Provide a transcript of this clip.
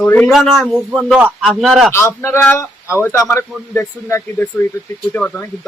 তোমরা না, মুখ বন্ধ, আপনারা। আপনারা হয়তো আমার কোন দেখছেন না কি দেখছো, এটা ঠিক করতে পারতো না, কিন্তু।